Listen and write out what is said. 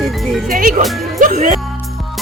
সেই।